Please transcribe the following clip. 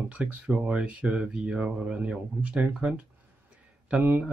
Und Tricks für euch, wie ihr eure Ernährung umstellen könnt. Dann